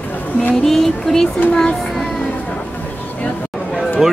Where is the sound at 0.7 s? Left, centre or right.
Centre.